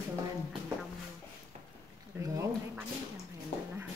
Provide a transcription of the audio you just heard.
Thành công luôn. Tự nhiên thấy bánh thèm thèm nên là.